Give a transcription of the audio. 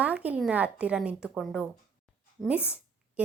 ಬಾಗಿಲಿನ ಹತ್ತಿರ ನಿಂತುಕೊಂಡು, ಮಿಸ್.